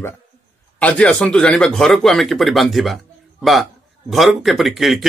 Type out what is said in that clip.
ଆଜି ଆସନ୍ତୁ ଜାଣିବା ଘରକୁ ଆମେ କିପରି ବାନ୍ଧିବା ବା ଘରକୁ କିପରି।